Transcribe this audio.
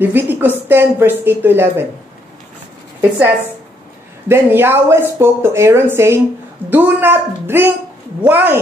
Leviticus 10 verse 8 to 11. It says, "Then Yahweh spoke to Aaron saying, 'Do not drink wine.